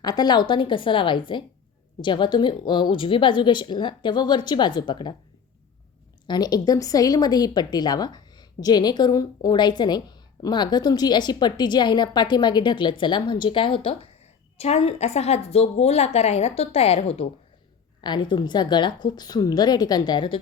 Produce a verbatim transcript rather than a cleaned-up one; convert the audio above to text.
आता लावताना कसं लावायचं आहे, जेव्हा तुम्ही उजवी बाजू घेशाल ना तेव्हा वरची बाजू पकडा आणि एकदम सैलमध्ये ही पट्टी लावा, जेणेकरून ओढायचं नाही. मागं तुमची अशी पट्टी जी आहे ना पाठीमागे ढकलत चला, म्हणजे काय होतं छान असा हा जो गोल आकार आहे ना तो तयार होतो आणि तुमचा गळा खूप सुंदर या ठिकाणी तयार होतो.